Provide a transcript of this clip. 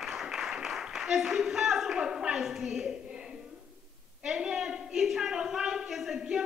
It's because of what Christ did. Amen. Eternal life is a gift.